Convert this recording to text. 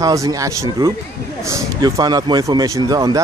Housing Action Group. You'll find out more information on that.